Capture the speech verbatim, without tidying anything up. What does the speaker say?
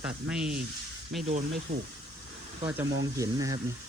ตัดไม่ไม่โดนไม่ถูก ก็จะมองเห็นนะครับนี่